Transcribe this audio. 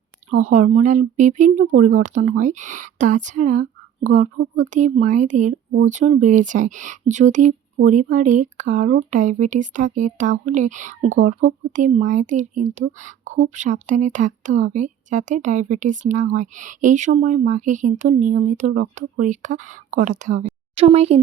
Hormonal বিভিন্ন পরিবর্তন হয়। তাছাড়া গর্ভবতী মায়েদের ওজন বেড়ে যায়। যদি পরিবারে কারোর ডায়াবেটিস থাকে, তাহলে গর্ভবতী মায়েদের কিন্তু খুব সাবধানে থাকতে হবে যাতে ডায়াবেটিস না হয়। এই সময় মাকে কিন্তু নিয়মিত রক্ত পরীক্ষা করাতে হবে। সময় কিন্তু।